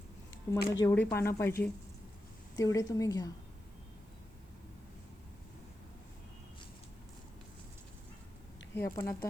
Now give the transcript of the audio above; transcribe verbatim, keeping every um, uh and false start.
तुम्हाला जेवढी पानं पाहिजे तेवढे तुम्ही घ्या. हे आपण आता.